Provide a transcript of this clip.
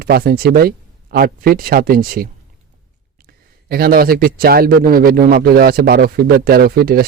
5 inch by 8 fit 7 ইঞ্চি। এখানে দেওয়া আছে একটি চাইল্ড বেডরুম। এই বেডরুম মাপটি দেওয়া আছে 12 feet by 13 fit. এটা।